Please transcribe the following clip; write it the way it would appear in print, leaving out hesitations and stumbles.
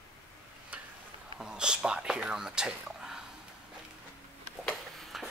A little spot here on the tail.